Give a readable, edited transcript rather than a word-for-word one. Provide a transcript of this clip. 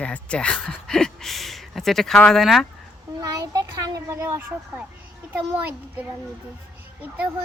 আচ্ছা আচ্ছা, এটা খাওয়া যায় না? না, এটা খানে পরে অসুখ হয়। এটা মই দিতে বানিয়ে দিস এটা।